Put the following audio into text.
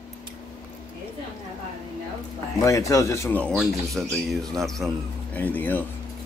It don't have hardly no flavor. But I can tell it's just from the oranges that they use, not from anything else.